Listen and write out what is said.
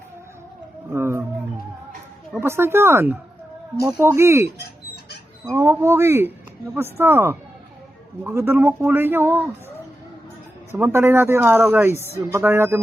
Labas na dyan. Mga pogi. Oh, mga pogi. Labas na. Ang gaganda ng mga kulay niya, oh. Samantalay natin yung araw, guys. Samantalay natin.